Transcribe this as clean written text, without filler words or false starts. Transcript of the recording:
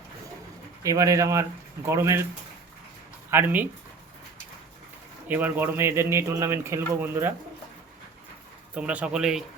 এবারের আমার গরমের আর্মি, এবার গরমে এদের নিয়ে টুর্নামেন্ট খেলবো বন্ধুরা। তোমরা সকলেই।